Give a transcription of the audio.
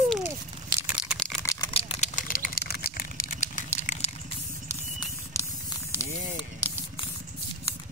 นี่